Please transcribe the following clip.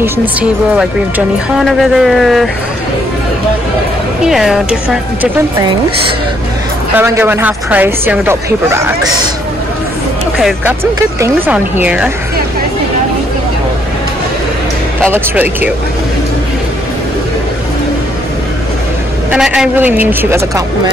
Table, like we have Jenny Han over there. You know, different things. Buy one, get one half price, young adult paperbacks. Okay, we've got some good things on here. That looks really cute. And I really mean cute as a compliment.